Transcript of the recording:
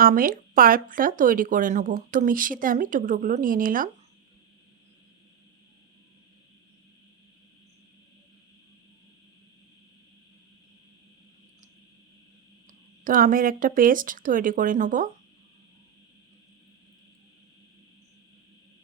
আমের পাল্পটা তৈরি করে নেব। তো মিক্সিতে আমি টুকরোগুলো নিয়ে নিলাম। তো আমের একটা পেস্ট তৈরি করে নেব।